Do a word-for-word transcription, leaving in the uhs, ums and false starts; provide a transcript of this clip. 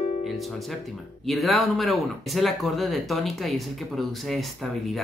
El sol séptima. Y el grado número uno es el acorde de tónica y es el que produce estabilidad.